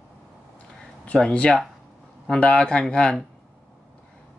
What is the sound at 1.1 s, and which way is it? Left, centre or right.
Speech, left.